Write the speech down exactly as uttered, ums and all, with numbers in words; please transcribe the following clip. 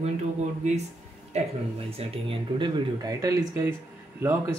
Going to about guys Tecno mobile setting, and today video title is guys lock.